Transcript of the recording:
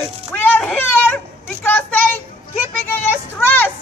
We are here because they keeping us stress.